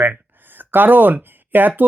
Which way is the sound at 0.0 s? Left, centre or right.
Right.